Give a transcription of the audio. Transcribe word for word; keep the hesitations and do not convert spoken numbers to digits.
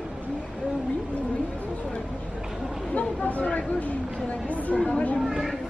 Euh, oui, oui. Non, pas sur la gauche. Sur la gauche, moi j'aime bien.